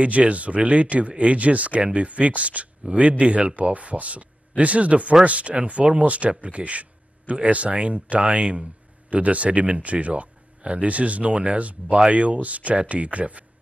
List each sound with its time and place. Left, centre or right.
0.0 s speech: right